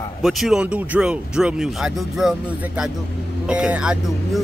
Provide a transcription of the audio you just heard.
But you don't do drill music. I do drill music. I do, man, I do music.